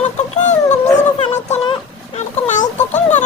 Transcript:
இந்த மீனை சமைக்கணும். அடுத்து நைட்டுக்கு இந்த.